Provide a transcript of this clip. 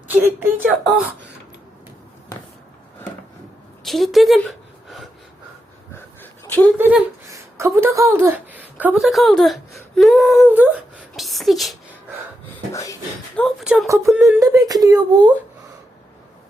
Kilitleyeceğim. Ah. Kilitledim. Kilitledim. Kapıda kaldı. Kapıda kaldı. Ne oldu? Pislik. Ay, ne yapacağım? Kapının önünde bekliyor bu.